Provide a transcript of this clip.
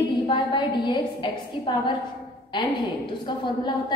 Dy by dx x की power n है तो उसका फॉर्मूला होता है।